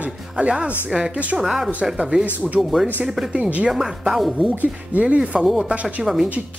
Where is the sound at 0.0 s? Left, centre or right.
Right.